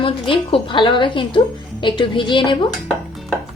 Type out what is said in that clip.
মধ্যে দিয়ে খুব ভালোভাবে কিন্তু একটু ভিজিয়ে নেব।